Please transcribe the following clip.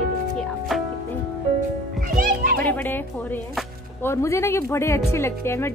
देखिए आप कितने बड़े बड़े हो रहे हैं और मुझे ना ये बड़े अच्छे लगते हैं। मैं।